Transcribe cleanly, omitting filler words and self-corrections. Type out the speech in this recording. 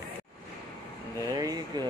There you go.